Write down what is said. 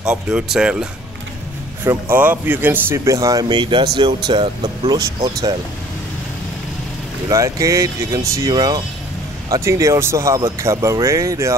Of the hotel. From up, you can see behind me, that's the hotel, the Bluche Hotel. You like it? You can see around. I think they also have a cabaret. They